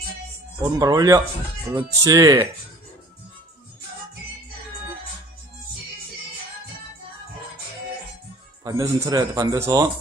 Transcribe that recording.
오른발 올려. 그렇지. 반대손 틀어야 돼, 반대손.